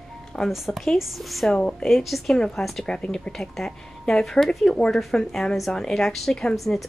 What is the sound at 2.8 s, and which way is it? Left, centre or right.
Speech, centre.